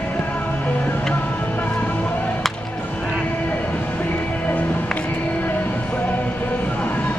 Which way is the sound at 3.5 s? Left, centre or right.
Left.